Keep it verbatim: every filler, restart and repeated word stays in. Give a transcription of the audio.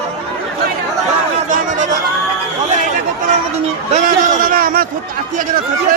দাদা, দাদা, আমার আশি হাজার।